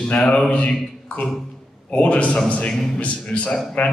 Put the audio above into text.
Now you could order something with an exact.